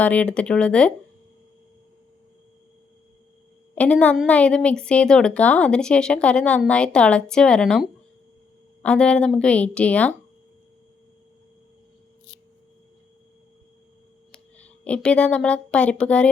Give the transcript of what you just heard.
കറി എടുത്തിട്ടുള്ളത്. ഇനി നന്നായി ഇത് മിക്സ് ചെയ്ത് കൊടുക്കുക. അതിനുശേഷം കറി നന്നായി തിളച്ച് വരണം. അതുവരെ നമുക്ക് വെയിറ്റ് ചെയ്യാം. ഇപ്പോൾ ഇതാ നമ്മളെ പരിപ്പ് കറി.